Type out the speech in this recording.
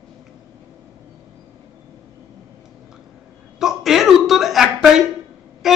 তো এর উত্তর একটাই।